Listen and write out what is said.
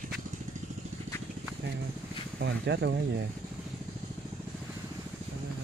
Con hành chết luôn cái gì.